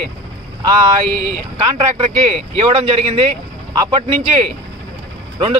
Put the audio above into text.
ఈ కాంట్రాక్టర్కి ఇవ్వడం జరిగింది. అప్పటి నుంచి 2